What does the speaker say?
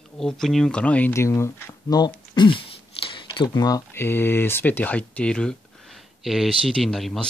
オープニングかな、エンディングの曲が、すべて入っている、CD になります。